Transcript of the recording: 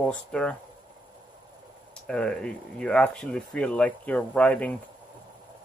Holster. You actually feel like you're riding.